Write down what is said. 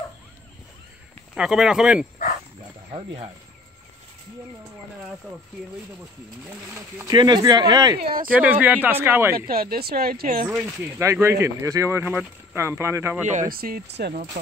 I come in, I come in. Got a healthy heart. Cane is behind, hey, cane is behind Tasca way. This right here. Growing cane. Like growing cane. You see how much plant it have on top? Yeah, see it's up.